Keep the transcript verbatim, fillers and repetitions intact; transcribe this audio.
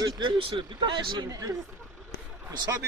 Görürsün, bir Her şeyini. Müsaade.